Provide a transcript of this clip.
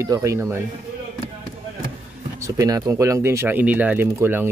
Okay naman. So pinatong ko lang din siya, inilalim ko lang.